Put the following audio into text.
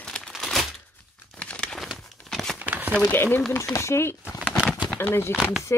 So we get an inventory sheet, and as you can see,